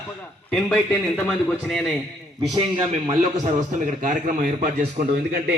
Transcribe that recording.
10 by 10 ఎంతమందికి వచ్చినాయనే విషయంగా మేము మళ్ళీ ఒకసారి వస్తాం, ఇక్కడ కార్యక్రమం ఏర్పాటు చేసుకుంటాం. ఎందుకంటే.